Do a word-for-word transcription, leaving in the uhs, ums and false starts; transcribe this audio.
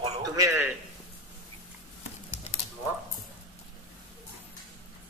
Tunge? Maw?